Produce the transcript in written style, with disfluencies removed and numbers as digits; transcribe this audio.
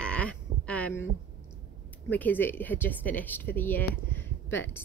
Because it had just finished for the year. But